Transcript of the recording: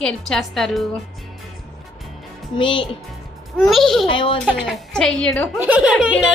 Help చేస్తారు? Me. Me. I was చెయ్యడు.